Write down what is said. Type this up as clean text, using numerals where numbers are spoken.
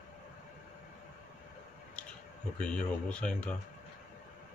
Okay, ये होबो sign था।